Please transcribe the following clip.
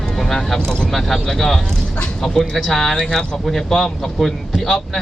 ขอบคุณมากครับ ขอบคุณมากครับ แล้วก็ ขอบคุณกระชานะครับ ขอบคุณเฮียป้อม ขอบคุณพี่อ๊อฟนะ